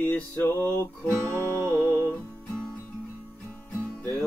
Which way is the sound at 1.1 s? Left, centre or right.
Right.